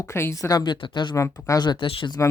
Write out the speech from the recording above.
I zrobię, to też wam pokażę, też się z wami.